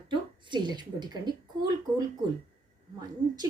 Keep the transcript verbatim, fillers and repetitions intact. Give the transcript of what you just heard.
To Srilakshmi boutique అండి. Cool cool cool మంచి.